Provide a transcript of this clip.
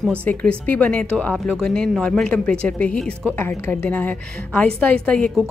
समोसे क्रिस्पी बने तो आप लोगों ने नॉर्मल टेम्परेचर पे ही इसको ऐड कर देना है। आहिस्ता आहिस्ता ये कुक।